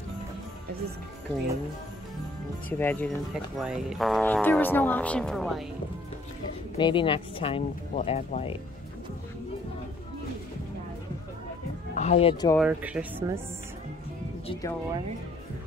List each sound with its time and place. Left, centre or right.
2.8 s speech: centre
6.8 s speech: centre
11.9 s speech: left
12.5 s speech: centre
14.5 s speech: centre